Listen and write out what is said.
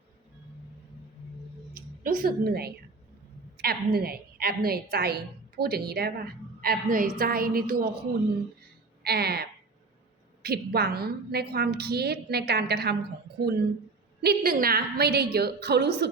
รู้สึกเหนื่อยอะ แอบเหนื่อย แอบเหนื่อยใจ พูดอย่างนี้ได้ปะแอบเหนื่อยใจในตัวคุณ แอบ ผิดหวังในความคิดในการกระทำของคุณ นิดนึงนะ ไม่ได้เยอะเขารู้สึก